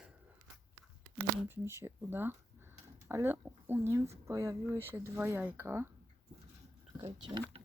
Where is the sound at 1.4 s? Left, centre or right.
Centre.